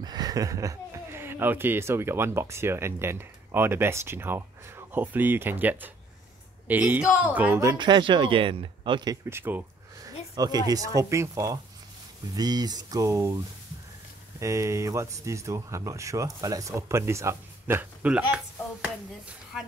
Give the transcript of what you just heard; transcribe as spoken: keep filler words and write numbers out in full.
Okay, so we got one box here, and then all the best, Jun Hao. Hopefully you can get a gold, golden treasure again. Okay, which gold? Okay, he's hoping for this gold. Hey, what's this though? I'm not sure, but let's open this up. Nah, good luck. Let's open this.